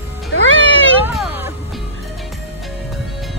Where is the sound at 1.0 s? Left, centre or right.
Centre.